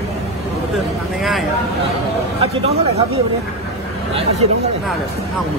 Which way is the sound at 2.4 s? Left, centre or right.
Centre.